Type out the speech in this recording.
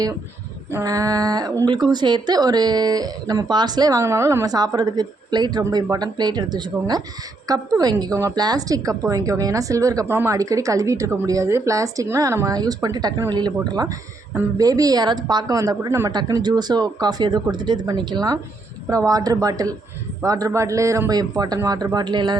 உங்களுக்கும் சேர்த்து ஒரு நம்ம பார்சலே வாங்கினாலும் நம்ம சாப்பிட்றதுக்கு பிளேட் ரொம்ப இம்பார்ட்டன்ட். பிளேட் எடுத்து வச்சுக்கோங்க. கப்பு வாங்கிக்கோங்க, பிளாஸ்டிக் கப்பு வாங்கிக்கோங்க. ஏன்னா சில்வர் கப்பு நம்ம அடிக்கடி கழுவிட்டு இருக்க முடியாது. பிளாஸ்டிக்னால் நம்ம யூஸ் பண்ணிட்டு டக்குன்னு வெளியில் போட்டுடலாம். நம்ம பேபியை யாராவது பார்க்க வந்தால் கூட நம்ம டக்குன்னு ஜூஸோ காஃபி ஏதோ கொடுத்துட்டு இது பண்ணிக்கலாம். அப்புறம் water bottle ரொம்ப important. Water bottle எல்லாம்.